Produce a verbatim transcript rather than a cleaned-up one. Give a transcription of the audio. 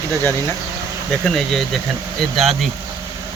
কিনা জানি না। দেখেন, এই যে দেখেন, এই দাদি।